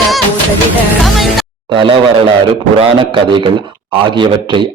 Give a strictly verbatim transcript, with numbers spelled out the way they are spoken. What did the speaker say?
தல வரலாறு, புராணக் கதைகள் ஆகியவற்றை.